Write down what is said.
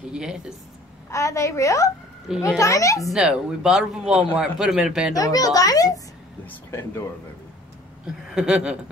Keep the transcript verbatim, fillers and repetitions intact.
Yes. Are they real? Real diamonds? No, we bought them from Walmart and put them in a Pandora They're real box. Diamonds? It's Pandora, baby.